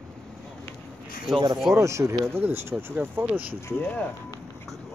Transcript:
We got a photo shoot here. Look at this torch. We got a photo shoot, dude. Yeah.